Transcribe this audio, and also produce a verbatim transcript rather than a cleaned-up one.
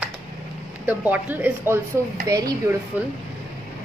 The bottle is also very beautiful.